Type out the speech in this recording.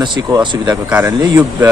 को असुविधाको कारणले यो।